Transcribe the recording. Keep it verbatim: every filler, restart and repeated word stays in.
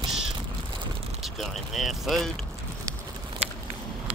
To go in there, food.